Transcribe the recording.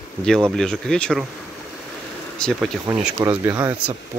Дело ближе к вечеру. Все потихонечку разбегаются по